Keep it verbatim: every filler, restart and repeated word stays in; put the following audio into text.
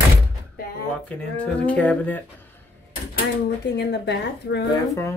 Bathroom. Walking into the cabinet. I'm looking in the bathroom. Bathroom.